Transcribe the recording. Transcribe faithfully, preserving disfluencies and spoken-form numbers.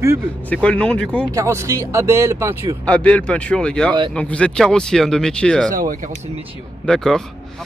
Pub. C'est quoi le nom du coup? Carrosserie A B L Peinture. A B L Peinture les gars. Ouais. Donc vous êtes carrossier hein, de métier. C'est ça, ouais, carrossier de métier. Ouais. D'accord.